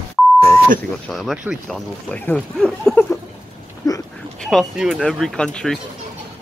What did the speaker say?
Of course you got char. I'm actually done with like char siu in every country.